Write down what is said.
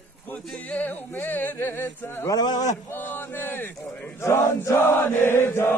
Kudiye umere. Were were were. Can cane.